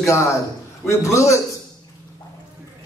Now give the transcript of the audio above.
God. We blew it.